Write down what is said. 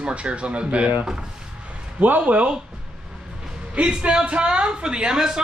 More chairs under the bed. Yeah. Well, Will, it's now time for the MSR.